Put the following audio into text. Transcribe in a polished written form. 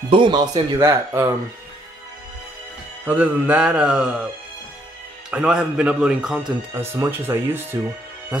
Boom, I'll send you that. Other than that, I know I haven't been uploading content as much as I used to. That's